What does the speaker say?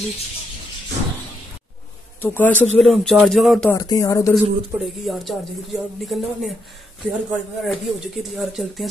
तो गाइस सबसे पहले हम चार्जर उतारते हैं यार, उधर जरूरत पड़ेगी यार चार्जर की। तो यार निकलने वाले हैं, तो यार गाड़ी वगैरह रेडी हो चुकी है, तो यार चलते हैं।